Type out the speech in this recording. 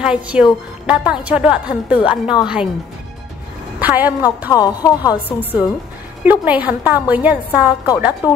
Hai chiêu đã tặng cho Đọa Thần Tử ăn no hành. Thái Âm Ngọc Thỏ hô hò sung sướng. Lúc này hắn ta mới nhận ra cậu đã tu.